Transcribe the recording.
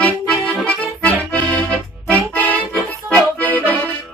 Independencia en mí, en que Dios solo vino.